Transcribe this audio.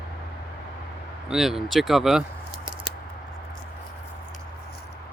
No nie wiem, ciekawe.